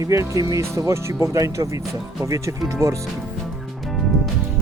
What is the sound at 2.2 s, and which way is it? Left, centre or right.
Speech, right.